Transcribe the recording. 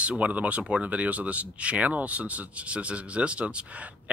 One of the most important videos of this channel since its existence.